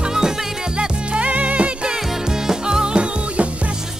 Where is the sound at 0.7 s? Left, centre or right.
Right.